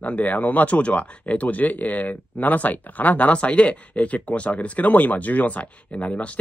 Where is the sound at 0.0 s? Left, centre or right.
Left.